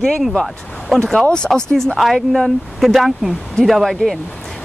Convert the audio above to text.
Gegenwart und raus aus diesen eigenen Gedanken, die dabei gehen.